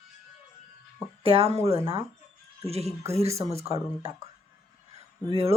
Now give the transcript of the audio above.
मग त्यामुळं ना तुझे ही गैरसमज काढून टाक. वेळो.